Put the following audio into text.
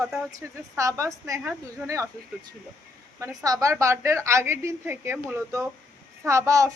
কথা হচ্ছে যে সাবা স্নেহা দুজনেই অসুস্থ ছিল, মানে সাবার বার্থডের আগের দিন থেকে মূলত সাবা।